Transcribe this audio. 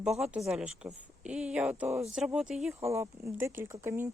Багато залишків. І я то з роботи їхала, декілька камінців.